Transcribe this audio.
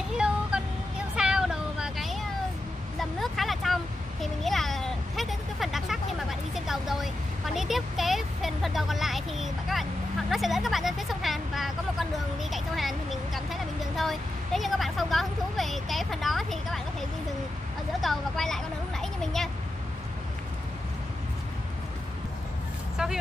Hươu, con hươu sao đồ và cái dòng nước khá là trong, thì mình nghĩ là hết cái phần đặc sắc khi mà bạn đi trên cầu rồi. Còn đi tiếp cái phần cầu còn lại thì các bạn nó sẽ dẫn các bạn ra phía sông Hàn và có một con đường đi cạnh sông Hàn thì mình cảm thấy là bình thường thôi. Nếu như các bạn không có hứng thú về cái phần đó thì các bạn có thể đi dừng ở giữa cầu và quay lại con đường lúc nãy như mình nha. Sau khi